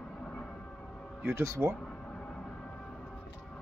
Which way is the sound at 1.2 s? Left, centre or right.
Right.